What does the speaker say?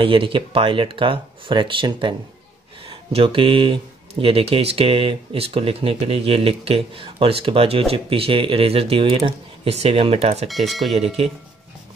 ये देखिए पायलट का फ्रैक्शन पेन, जो कि ये देखिए इसको लिखने के लिए ये लिख के, और इसके बाद जो पीछे इरेजर दी हुई है ना, इससे भी हम मिटा सकते हैं इसको। ये देखिए।